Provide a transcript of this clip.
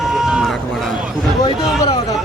Marathwada.